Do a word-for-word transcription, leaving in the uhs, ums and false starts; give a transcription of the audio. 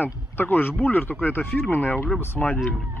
Такой же буллер, только это фирменный, а у Глеба самодельный.